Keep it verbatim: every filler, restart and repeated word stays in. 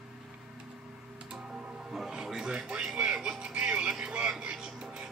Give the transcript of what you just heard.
Hold on, what he say? Where you at? What's the deal? Let me rock with you.